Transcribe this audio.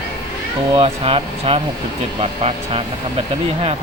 ตัวชาร์จชาร์จ 6.7 วัตต์ fast charge นะครับ แบตเตอรี่